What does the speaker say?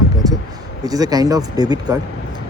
আছে, which is a kind of debit card.